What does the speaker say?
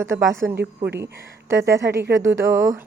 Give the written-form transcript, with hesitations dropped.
होतं बासुंदी पुरी. तर त्यासाठी इकडे दूध.